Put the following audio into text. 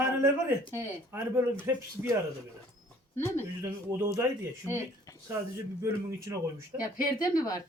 Haneler var ya. He. Hani böyle hepsi bir arada böyle. Ne mi? Önceden oda odaydı ya. Şimdi sadece bir bölümün içine koymuşlar. Ya perde mi var?